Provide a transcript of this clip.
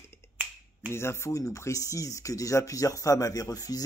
Les infos nous précisent que déjà plusieurs femmes avaient refusé.